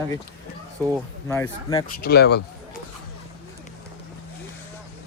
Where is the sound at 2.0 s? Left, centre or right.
Left.